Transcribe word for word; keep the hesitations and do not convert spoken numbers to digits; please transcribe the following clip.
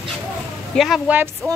You have wipes?